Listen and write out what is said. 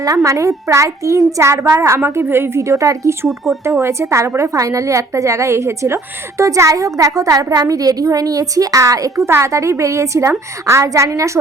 মানে প্রায় 3-4 বার আমাকে ওই ভিডিওটা আর কি শ্যুট করতে হয়েছে, তারপরে ফাইনালি একটা জায়গায় এসেছিলো। তো যাই হোক দেখো, তারপরে আমি রেডি হয়ে নিয়েছি আর একটু তাড়াতাড়ি বেরিয়েছিলাম। আর জানি না।